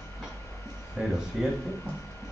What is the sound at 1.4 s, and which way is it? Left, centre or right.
Speech, centre.